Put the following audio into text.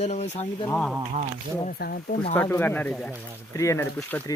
सांगितलं. हा, ସେମାନେ सांगा तो. पुष्पा 2 करणार आहे त्या. 3 येणार आहे, पुष्पा 3.